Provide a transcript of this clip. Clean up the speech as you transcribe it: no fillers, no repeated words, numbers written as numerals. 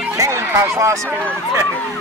Caitlin Kozlowski.